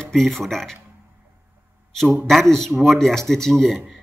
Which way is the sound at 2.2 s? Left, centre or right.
Centre.